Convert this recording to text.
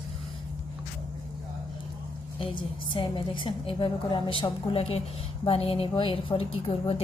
এই যে সেম দেখছেন, এইভাবে করে আমি সবগুলোকে বানিয়ে নিব। এরপরে কি করব?